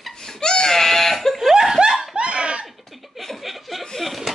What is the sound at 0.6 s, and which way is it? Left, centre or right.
Goat, centre.